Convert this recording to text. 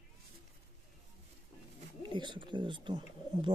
देख सकते हैं दोस्तों।